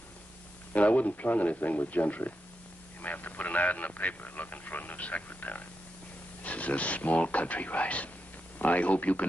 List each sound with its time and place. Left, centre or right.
0.7 s speech: left